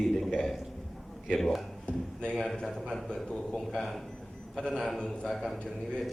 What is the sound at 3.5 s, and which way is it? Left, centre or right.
A man's voice, centre.